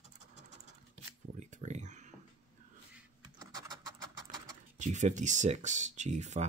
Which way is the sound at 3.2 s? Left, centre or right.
Centre.